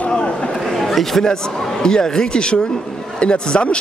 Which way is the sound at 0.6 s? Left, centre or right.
Centre.